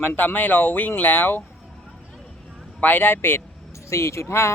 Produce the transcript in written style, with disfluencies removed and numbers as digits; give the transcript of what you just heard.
มันทำให้เราวิ่งแล้ว ไปได้ pace 4.5